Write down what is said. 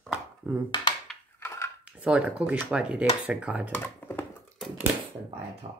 So, da gucke ich mal die nächste Karte. Wie geht's denn weiter?